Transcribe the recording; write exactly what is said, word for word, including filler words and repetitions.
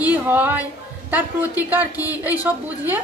কি হয়, তার প্রতিকার কি, এইসব বুঝিয়ে।